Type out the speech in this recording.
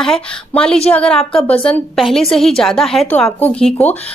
है। मान लीजिए अगर आपका वजन पहले से ही ज्यादा है तो आपको घी को